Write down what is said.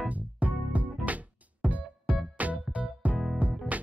(no speech)